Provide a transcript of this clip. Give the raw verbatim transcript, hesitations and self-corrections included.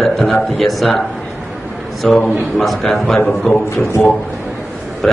តនតយសៈ សូមនមស្ការថ្វាយបង្គំចំពោះ